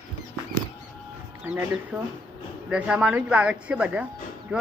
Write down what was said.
અને દોસ્તો, દશામાનું જ બાળક છે બધા. જો.